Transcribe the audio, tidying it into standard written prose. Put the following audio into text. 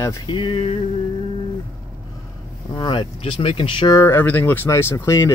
Have here. All right, just making sure everything looks nice and clean.